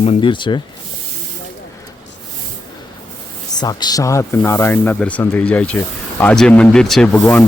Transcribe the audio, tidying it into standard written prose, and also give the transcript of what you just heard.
મંદિર છે, સાક્ષાત નારાયણના દર્શન થઈ જાય છે. આ જે મંદિર છે ભગવાન.